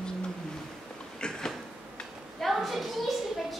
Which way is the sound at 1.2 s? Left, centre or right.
Centre.